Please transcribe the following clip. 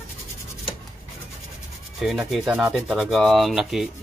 So yung nakita natin talagang.